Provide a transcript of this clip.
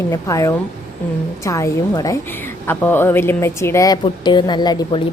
പിന്നെ പഴവും ചായയും കൂടെ. അപ്പോൾ വല്യമ്മച്ചിയുടെ പുട്ട് നല്ല അടിപൊളി.